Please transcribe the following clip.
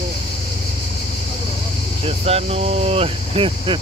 Ci stanno.